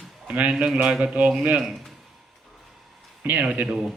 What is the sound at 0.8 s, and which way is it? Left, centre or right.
Speech, right.